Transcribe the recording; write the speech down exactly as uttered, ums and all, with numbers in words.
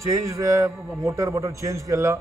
Change motor motor change केला.